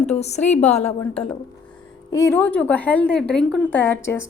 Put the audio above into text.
To Shri బాల వంటలు. ఈరోజు ఒక హెల్దీ డ్రింక్ను తయారు చేస్తున్నాను.